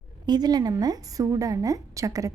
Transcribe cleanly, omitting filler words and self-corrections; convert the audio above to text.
இதில் நம்ம சூடான சர்க்கரை.